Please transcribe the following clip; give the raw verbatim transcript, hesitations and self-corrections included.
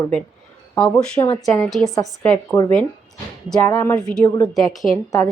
করবেন। অবশ্যই আমার চ্যানেলটিকে সাবস্ক্রাইব করবেন। যারা আমার ভিডিওগুলো দেখেন তাদের।